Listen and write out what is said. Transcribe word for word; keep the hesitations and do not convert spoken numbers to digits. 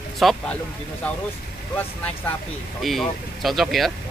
Sop. Balung dinosaurus plus naik sapi. Cocok. I, cocok ya.